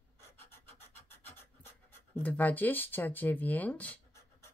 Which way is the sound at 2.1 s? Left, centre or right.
Left.